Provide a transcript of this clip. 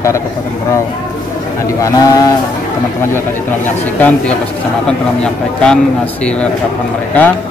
Kabupaten Berau. Nah, di mana teman-teman juga tadi telah menyaksikan 13 kecamatan telah menyampaikan hasil rekapan mereka.